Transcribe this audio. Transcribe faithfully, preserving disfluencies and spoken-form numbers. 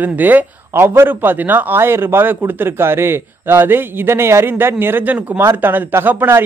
இருந்து அவர் பார்த்தீங்கன்னா ஆயிரம் ரூபாவை கொடுத்திருக்காரு. அதாவது இதனை அறிந்த நிரஞ்சன் குமார் தனது தகப்பனார்.